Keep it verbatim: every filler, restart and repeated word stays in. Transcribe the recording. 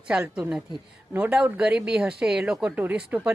ચાલતું નથી. No doubt ગરીબી હશે, એ લોકો ટુરિસ્ટ ઉપર.